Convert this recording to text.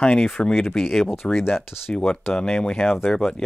Tiny for me to be able to read that to see what name we have there, but